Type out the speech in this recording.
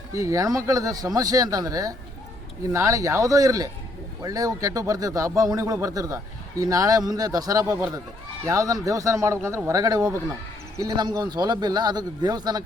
ಈಗ ಹೆಣ್ಮಕ್ಳದ್ದು ಸಮಸ್ಯೆ ಅಂತಂದರೆ, ಈ ನಾಳೆ ಯಾವುದೋ ಇರಲಿ, ಒಳ್ಳೆಯವು ಕೆಟ್ಟವು ಬರ್ತಿರ್ತಾವೆ, ಹಬ್ಬ ಹುಣ್ಣಿಗಳು ಬರ್ತಿರ್ತಾವೆ. ಈ ನಾಳೆ ಮುಂದೆ ದಸರಾ ಹಬ್ಬ ಬರ್ತೈತೆ. ಯಾವ್ದನ್ನ ದೇವಸ್ಥಾನ ಮಾಡ್ಬೇಕಂದ್ರೆ ಹೊರಗಡೆ ಹೋಗ್ಬೇಕು ನಾವು. ಇಲ್ಲಿ ನಮ್ಗೆ ಒಂದು ಸೌಲಭ್ಯ ಇಲ್ಲ. ಅದಕ್ಕೆ ದೇವಸ್ಥಾನ.